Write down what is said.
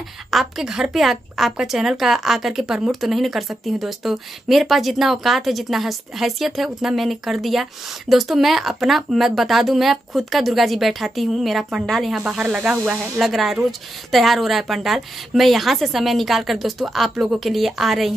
आपके घर पे आपका चैनल का आकर के प्रमोट तो नहीं न कर सकती हूँ दोस्तों। मेरे पास जितना औकात है, जितना हैसियत है, उतना मैंने कर दिया दोस्तों। मैं बता दूं, मैं खुद का दुर्गा जी बैठाती हूँ। मेरा पंडाल यहाँ बाहर लगा हुआ है, लग रहा है, रोज़ तैयार हो रहा है पंडाल। मैं यहाँ से समय निकाल कर दोस्तों आप लोगों के लिए आ रही हूँ।